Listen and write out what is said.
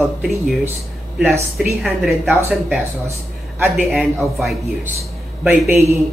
Of 3 years plus 300,000 pesos at the end of 5 years by paying.